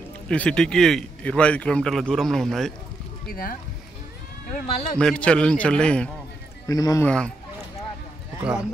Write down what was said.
ఈ సిటీకి 25 కిలోమీటర్ల దూరంలో ఉన్నాయి. మేడ్చల్ నుంచి వెళ్ళి మినిమంగా ఒక